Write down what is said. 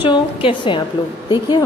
बच्चों, कैसे हैं आप लोग? देखिए।